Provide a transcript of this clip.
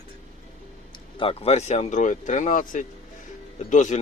Так, версія Android 13. Дозвільна.